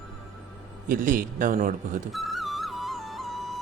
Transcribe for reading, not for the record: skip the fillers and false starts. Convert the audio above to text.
ಇಲ್ಲಿ ನಾವು ನೋಡಬಹುದು.